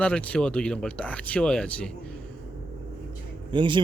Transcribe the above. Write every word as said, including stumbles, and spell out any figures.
하나를 키워도 이런 걸 딱 키워야지. 명심.